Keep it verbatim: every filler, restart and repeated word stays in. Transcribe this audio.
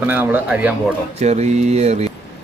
നമ്മൾ അരിയാൻ പോട്ടോ. ചെറിയ.